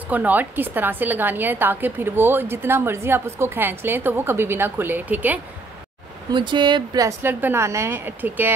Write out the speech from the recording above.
उसको नॉट किस तरह से लगानी है ताकि फिर वो जितना मर्ज़ी आप उसको खींच लें तो वो कभी भी ना खुले, ठीक है। मुझे ब्रेसलेट बनाना है, ठीक है।